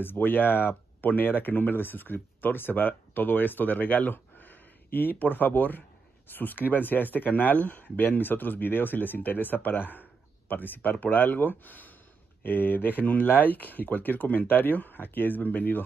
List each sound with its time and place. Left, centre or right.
0.0 s speech: left